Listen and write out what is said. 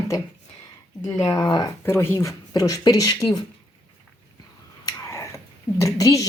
Для пирогів, пиріжків дріжджі.